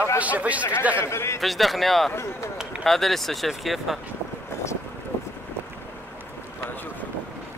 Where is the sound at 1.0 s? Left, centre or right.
Left.